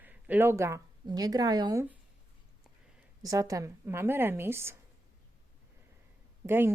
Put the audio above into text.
Loga nie grają, zatem mamy remis. Game.